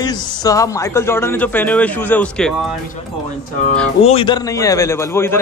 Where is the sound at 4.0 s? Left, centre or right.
Centre.